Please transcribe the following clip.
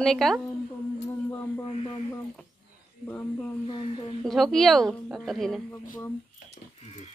का झोंकियो का करही ने।